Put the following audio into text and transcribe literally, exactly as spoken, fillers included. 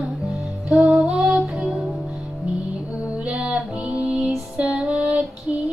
遠く三浦岬。